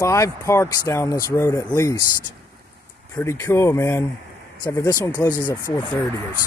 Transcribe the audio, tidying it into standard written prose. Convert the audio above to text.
5 parks down this road at least. Pretty cool, man. Except for this one closes at 4:30 or so.